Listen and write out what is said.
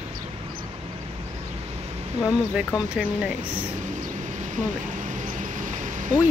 Vamos ver como termina isso. Vamos ver. Ui!